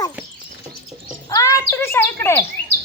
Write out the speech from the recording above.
आ त्रिशा इकडे.